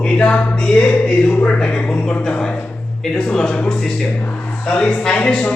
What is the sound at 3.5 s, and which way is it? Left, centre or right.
Speech, left.